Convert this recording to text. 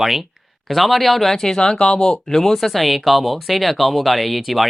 ပါတယ်။ကစားသမားတယောက်အတွက်ခြေစွမ်းကောင်းဖို့လူမှုဆက်ဆံရေးကောင်းဖို့စိတ်ဓာတ်ကောင်းဖို့ကလည်းအရေးကြီးပါ။